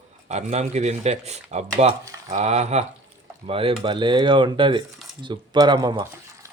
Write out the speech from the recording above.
అన్నంకి తింటే అబ్బా ఆహా మరి భలేగా ఉంటుంది. సూపర్ అమ్మమ్మ.